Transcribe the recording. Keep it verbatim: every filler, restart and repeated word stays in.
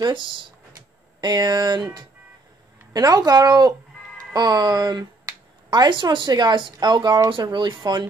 And and Elgato, um, I just want to say, guys, Elgato's a really fun.